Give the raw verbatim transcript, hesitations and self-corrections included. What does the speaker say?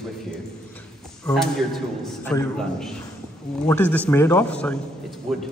With you. Um, and your tools and your lunch. What is this made of? Sorry. It's wood.